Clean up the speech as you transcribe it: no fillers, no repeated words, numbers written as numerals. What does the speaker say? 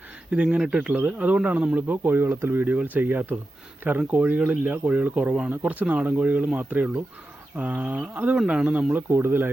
ഇതിങ്ങനെ ഇട്ടിട്ടുള്ളത്. അതുകൊണ്ടാണ് നമ്മളിപ്പോൾ കോഴി വളർത്തൽ വീഡിയോകൾ ചെയ്യാത്തത്. കാരണം കോഴികളില്ല, കോഴികൾ കുറവാണ്, കുറച്ച് നാടൻ കോഴികൾ മാത്രമേ ഉള്ളൂ. അതുകൊണ്ടാണ് നമ്മൾ കൂടുതലായി.